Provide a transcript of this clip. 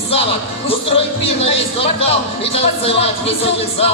Замок, устроить пир на весь квартал и танцевать в высоких залах.